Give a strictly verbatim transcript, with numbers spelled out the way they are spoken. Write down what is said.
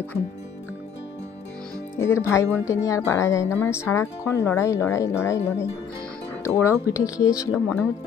দেখুন, এদের ভাই বোনকে নিয়ে আর পারা যায় না, মানে সারাক্ষণ লড়াই লড়াই লড়াই লড়াই। তো ওরাও পিঠে খেয়েছিল মনে হচ্ছে।